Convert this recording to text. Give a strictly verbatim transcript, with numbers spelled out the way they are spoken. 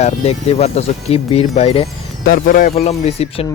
আর দেখতেই পারতেছো কি ভিড় বাইরে। তারপরে বললাম রিসিপশন।